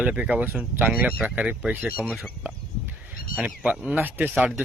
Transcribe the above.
पिकापासून चांगल्या प्रकारे पैसे कमवू शकता आणि 50 ते 60 दिवस.